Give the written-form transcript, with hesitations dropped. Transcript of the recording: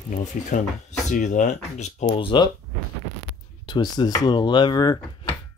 I don't know if you kind of see that. It just pulls up, twist this little lever.